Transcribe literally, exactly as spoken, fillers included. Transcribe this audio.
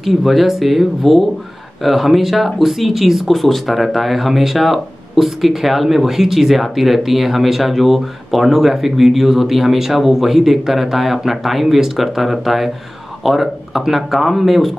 की वजह से वो हमेशा उसी चीज़ को सोचता रहता है, हमेशा उसके ख्याल में वही चीज़ें आती रहती हैं, हमेशा जो पोर्नोग्राफिक वीडियोस होती हैं हमेशा वो वही देखता रहता है, अपना टाइम वेस्ट करता रहता है और अपना काम में उसको।